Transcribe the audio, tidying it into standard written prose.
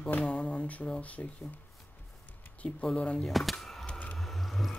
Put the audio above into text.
No, no, non ce l'ho secchio. Tipo, allora andiamo.